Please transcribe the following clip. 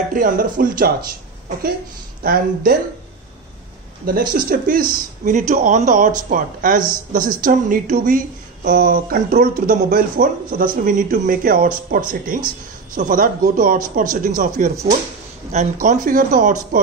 Battery under full charge. Okay, and then the next step is we need to on the hotspot, as the system need to be controlled through the mobile phone. So that's why we need to make a hotspot settings. So for that, go to hotspot settings of your phone and configure the hotspot.